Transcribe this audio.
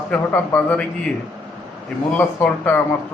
আজকে হঠাৎ বাজারে গিয়ে এই মোল্লা সল্টটা আমার।